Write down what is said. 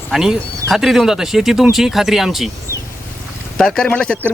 आणि खात्री देऊन जातं, शेती तुमची, खात्री आमची. तरकारी म्हणलं शेतकरी.